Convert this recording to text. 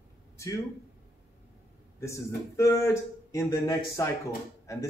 2. This is the third in the next cycle, and this